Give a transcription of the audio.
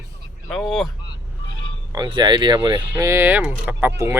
โอ้ ของใจเรียบเลยแม่มปรับปรุง